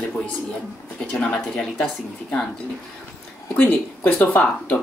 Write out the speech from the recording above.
Le poesie, perché c'è una materialità significante lì. E quindi questo fatto.